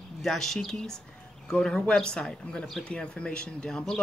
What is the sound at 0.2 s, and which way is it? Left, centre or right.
Speech, centre.